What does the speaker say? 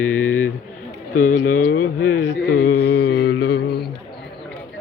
তোলো হে তোলো।